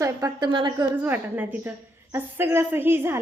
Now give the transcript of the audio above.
स्वयंपाक तर मला करूच वाटत नाही तिथं. असं सगळं असं ही झालं.